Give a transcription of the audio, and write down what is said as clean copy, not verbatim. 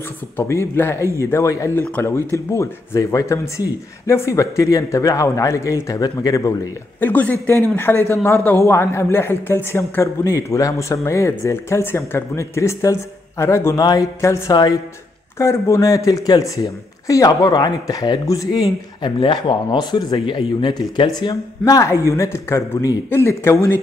يوصف الطبيب لها اي دواء يقلل قلويه البول زي فيتامين سي. لو في بكتيريا نتابعها ونعالج اي التهابات مجاري بوليه. الجزء الثاني من حلقة النهارده وهو عن أملاح الكالسيوم كربونات، ولها مسميات زي ال calcium carbonate crystals، aragonite، calcite، كربونات الكالسيوم. هي عبارة عن اتحاد جزئين، أملاح وعناصر زي أيونات الكالسيوم مع أيونات الكربونات اللي اتكونت.